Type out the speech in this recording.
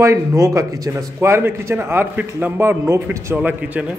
By 9 का kitchen है, square में किचन है, 8 फीट लंबा और 9 फीट चौड़ा किचन है।